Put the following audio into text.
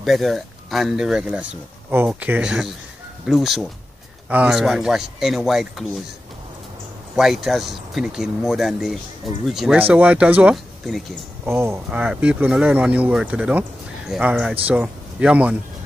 Better than the regular soap. Okay. This is blue soap. This one wash any white clothes. White as pinikin more than the original. Where's the white as what? Pinikin. Oh, alright. People gonna learn one new word today, though. Yeah. Alright, so, yeah, man.